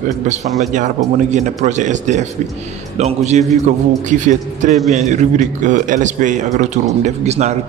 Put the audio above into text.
Best fan la jaar ba mën a génne projet SDF bi. Donc j'ai vu que vous kiffez très bien rubrique LSP yi ak retour bu mu def. Gis naa.